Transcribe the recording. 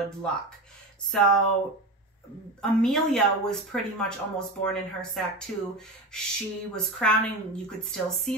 Luck. So Amelia was pretty much almost born in her sack too. She was crowning. You could still see